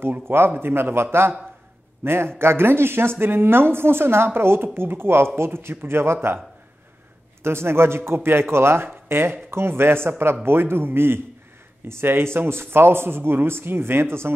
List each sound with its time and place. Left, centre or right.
0.5 s speech: right
2.0 s speech: right
7.4 s speech: right